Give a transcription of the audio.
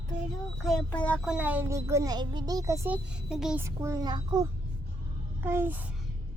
Pero kaya pala ako naliligo na everyday kasi nag-school na ako. Guys.